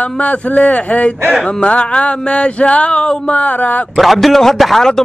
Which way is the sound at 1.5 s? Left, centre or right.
Left.